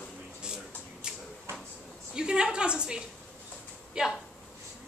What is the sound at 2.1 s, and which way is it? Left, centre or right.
Speech, centre.